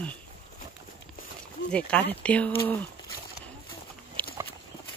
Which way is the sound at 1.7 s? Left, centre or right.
Centre.